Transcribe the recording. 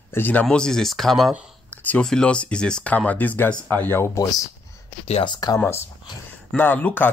Engineer Moses is a scammer. Theophilus is a scammer. These guys are Yahoo boys. They are scammers. Now look at.